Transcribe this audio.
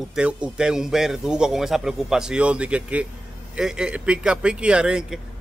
Usted es un verdugo con esa preocupación de que pica pica y arenque.